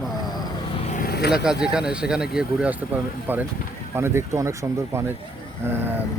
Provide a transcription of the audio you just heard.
এলাকা যেখানে সেখানে গিয়ে ঘুরে আসতে পারেন। পানি দেখতে অনেক সুন্দর, পানির।